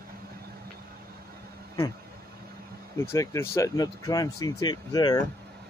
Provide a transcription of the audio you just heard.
Looks like they're setting up the crime scene tape there.